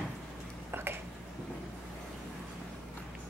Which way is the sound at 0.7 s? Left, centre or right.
Right.